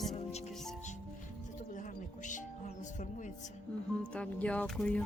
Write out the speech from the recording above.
Невеличкий все ж. Зато буде гарний кущ, гарно сформується. Угу, так, дякую.